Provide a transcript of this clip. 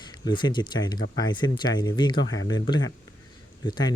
หรือเส้นจิตใจนะครับ ปลายเส้นใจเนี่ยวิ่งเข้าหาเนินพฤหัส หรือใต้